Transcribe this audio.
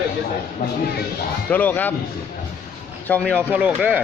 ทั่วโลกครับ ช่องนี้ออกทั่วโลกเด้อ